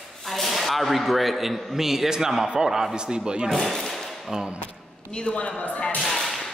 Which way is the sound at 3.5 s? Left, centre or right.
Centre.